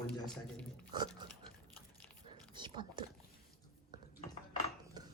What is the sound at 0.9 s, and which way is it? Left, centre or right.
Speech, centre.